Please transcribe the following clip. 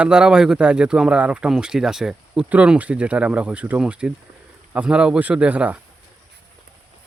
তার ধারাবাহিকতায় যেহেতু আমরা আর একটা মসজিদ আছে, উত্তরের মসজিদ, যেটারে আমরা হয় ছোটো মসজিদ, আপনারা অবশ্য দেখরা।